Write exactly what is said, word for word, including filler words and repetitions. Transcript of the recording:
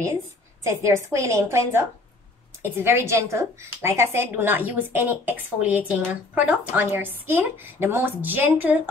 So it's their squalane cleanser. It's very gentle. Like I said, do not use any exfoliating product on your skin. The most gentle